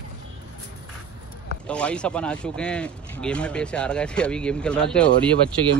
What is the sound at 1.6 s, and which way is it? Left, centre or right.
Speech, centre.